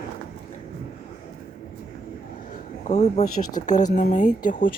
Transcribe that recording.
Коли бачиш таке різноманіття, хочеться.